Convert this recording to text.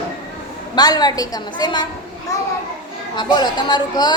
બાલવાટિકામાં. શેમાં? હા, બોલો, તમારું ઘર?